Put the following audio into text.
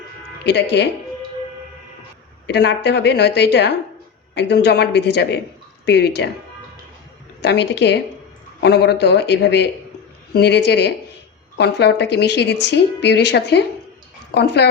এটা নাড়তে হবে, নয়তো এটা একদম জমাট বেঁধে যাবে পিউরিটা। তো আমি এটাকে অনবরত এভাবে নেড়ে চেড়ে কর্নফ্লাওয়ারটাকে মিশিয়ে দিচ্ছি পিউরির সাথে। কর্নফ্লাওয়ার।